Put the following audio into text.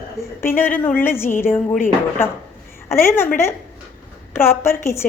പിന്നെ ഒരു നുള്ള് ജീരകം കൂടി ഇടും കേട്ടോ. അതായത് നമ്മുടെ പ്രോപ്പർ കിച്ചൺ.